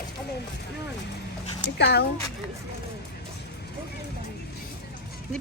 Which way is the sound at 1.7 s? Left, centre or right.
Left.